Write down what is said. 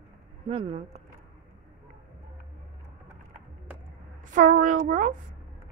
No, I'm not. For real, bro?